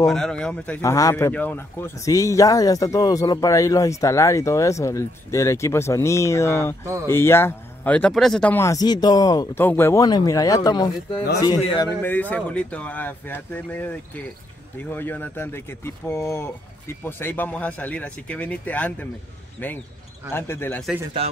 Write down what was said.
Pararon, ellos me están diciendo que habían llevado unas cosas. Sí, ya está todo, solo para irlos a instalar y todo eso, el equipo de sonido, y ya. Ahorita por eso estamos así, todos huevones, mira, ya estamos. No, sí, a mí me dice Julito, fíjate medio de que dijo Jonathan de que tipo 6 vamos a salir, así que venite antes, ven, antes de las 6 estábamos.